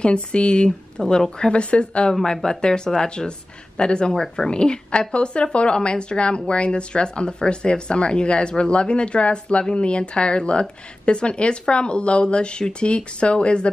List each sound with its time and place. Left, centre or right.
0.0 s a woman's voice: left
1.5 s a woman's voice: left
2.2 s a woman's voice: centre
4.1 s speech: centre
4.5 s a woman's voice: left